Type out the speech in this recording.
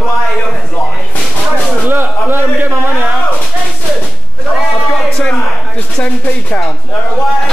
Way of life. Look, let them get my money out. I've got 10, just 10p count.